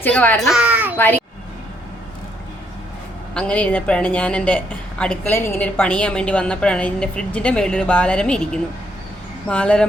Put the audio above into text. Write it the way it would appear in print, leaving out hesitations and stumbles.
വാരണം വാരി. അങ്ങനെ ഇരുന്നപ്പോഴാണ് ഞാൻ എന്റെ അടുക്കളയിൽ ഇങ്ങനെ ഒരു പണിയാൻ വേണ്ടി വന്നപ്പോഴാണ് ഇതിന്റെ ഫ്രിഡ്ജിന്റെ മേളിലൊരു ബാലരമ ഇരിക്കുന്നു. ബാലരമ.